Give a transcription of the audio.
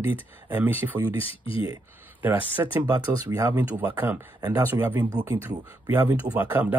And mission for you this year. There are certain battles we haven't overcome, and that's why we haven't broken through. We haven't overcome.